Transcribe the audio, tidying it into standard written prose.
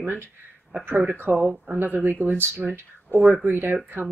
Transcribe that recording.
A protocol, another legal instrument, or agreed outcome.